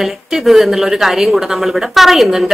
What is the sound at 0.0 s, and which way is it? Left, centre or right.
A woman's voice, centre.